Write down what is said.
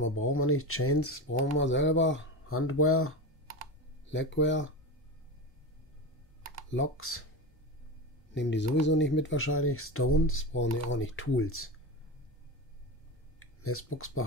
Brauchen wir nicht. Chains brauchen wir selber. Handware. Legware. Locks. Nehmen die sowieso nicht mit wahrscheinlich. Stones brauchen die auch nicht. Tools. Nestbox.